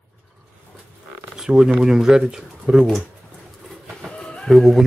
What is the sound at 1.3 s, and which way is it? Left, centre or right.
Speech, centre.